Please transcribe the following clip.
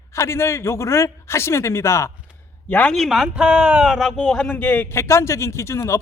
할인을 요구를 하시면 됩니다. 양이 많다라고 하는 게 객관적인 기준은